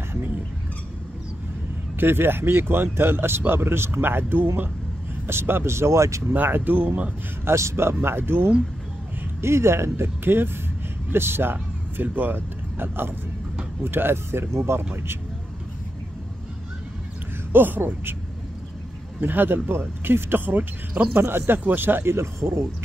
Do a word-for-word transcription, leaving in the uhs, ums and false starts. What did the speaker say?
يحميك؟ كيف يحميك وأنت الأسباب الرزق معدومة، أسباب الزواج معدومة، أسباب معدوم. إذا عندك كيف لسه في البعد الأرضي متأثر مبرمج. اخرج من هذا البعد. كيف تخرج؟ ربنا أداك وسائل الخروج.